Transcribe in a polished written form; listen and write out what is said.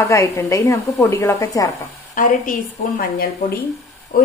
പാകമായിട്ടുണ്ട്. ഇനി നമുക്ക് പൊടികളൊക്കെ ചേർക്കാം. 1/2 ടീസ്പൂൺ മഞ്ഞൾപ്പൊടി, 1